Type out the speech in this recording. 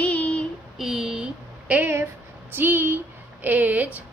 E F G H.